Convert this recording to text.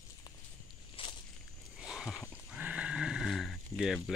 Wow. Geblek.